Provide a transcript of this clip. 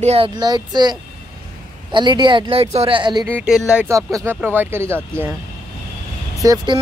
Headlights और LED tail lights आपको इसमें प्रोवाइड करी जाती हैं। सेफ्टी में।